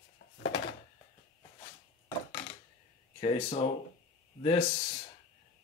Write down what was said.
Okay, so this